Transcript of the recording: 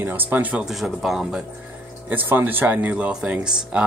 You know, sponge filters are the bomb, but it's fun to try new little things.